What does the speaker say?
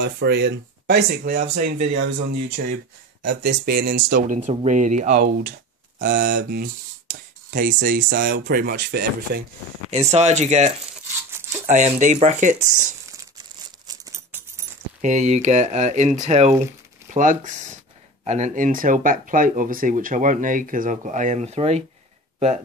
i3, and basically I've seen videos on YouTube of this being installed into really old PC, so it'll pretty much fit everything. Inside you get AMD brackets. Here you get Intel plugs and an Intel backplate, obviously, which I won't need because I've got AM3. But